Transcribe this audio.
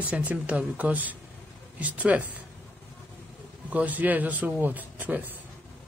Centimeter because it's 12, because here is also what? 12.